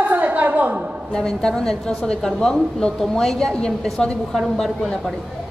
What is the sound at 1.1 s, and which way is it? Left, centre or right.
Speech, centre.